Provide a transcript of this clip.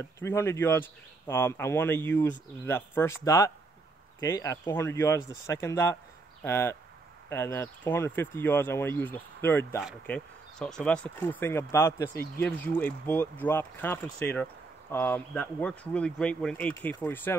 At 300 yards, I want to use the first dot, okay? At 400 yards, the second dot. And at 450 yards, I want to use the third dot, okay? So that's the cool thing about this. It gives you a bullet drop compensator that works really great with an AK-47.